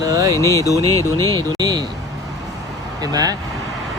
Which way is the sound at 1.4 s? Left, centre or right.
Centre.